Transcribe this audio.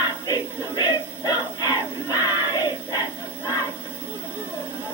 Victory! So everybody.